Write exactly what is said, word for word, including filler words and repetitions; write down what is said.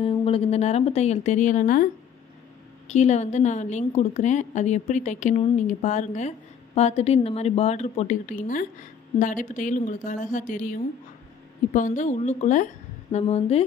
உங்களுக்கு இந்த நரம்பு தையல் தெரியலைன்னா கீழே வந்து நான் லிங்க் கொடுக்குறேன், அது எப்படி தைக்கணும்னு நீங்கள் பாருங்கள். பார்த்துட்டு இந்த மாதிரி பார்ட்ரு போட்டுக்கிட்டிங்கன்னா இந்த அடைப்பு தையல் உங்களுக்கு அழகாக தெரியும். இப்போ வந்து உள்ளுக்குள்ளே நம்ம வந்து.